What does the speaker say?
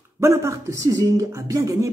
Bonaparte Sizing a bien gagné.